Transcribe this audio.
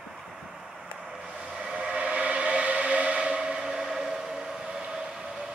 (no speech)